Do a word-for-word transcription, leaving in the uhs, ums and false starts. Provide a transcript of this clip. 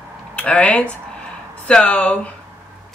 Alright, so.